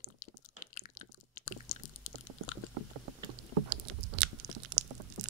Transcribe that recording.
(no speech)